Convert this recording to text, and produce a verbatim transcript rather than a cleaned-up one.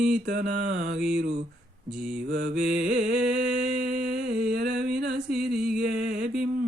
ಪುನೀತನಾಗಿರು ಜೀವವೇ ಎರವಿನ ಸಿರಿಗೆ.